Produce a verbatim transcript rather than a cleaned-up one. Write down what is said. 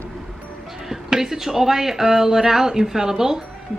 Koristit ću ovaj uh, L'Oreal Infallible.